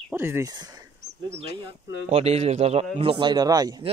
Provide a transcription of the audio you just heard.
What is this? What is it? Look like the rice.